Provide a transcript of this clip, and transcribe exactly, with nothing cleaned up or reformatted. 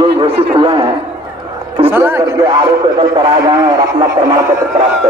घोषित हुए हैं, कृपया करके R O table पर आ जाएं और अपना प्रमाण पत्र प्राप्त करें।